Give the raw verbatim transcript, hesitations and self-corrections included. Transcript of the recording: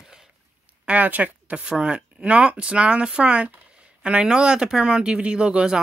I gotta check the front. No, it's not on the front. And I know that the Paramount D V D logo is on.